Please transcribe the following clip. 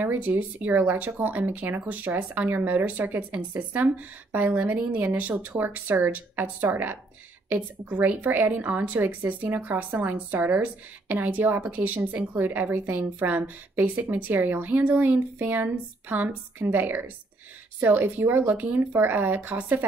Reduce your electrical and mechanical stress on your motor circuits and system by limiting the initial torque surge at startup. It's great for adding on to existing across the line starters, and ideal applications include everything from basic material handling, fans, pumps, conveyors. So if you are looking for a cost-effective